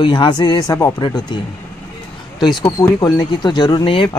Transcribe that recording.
तो यहाँ से ये सब ऑपरेट होती है। तो इसको पूरी खोलने की तो ज़रूरत नहीं है।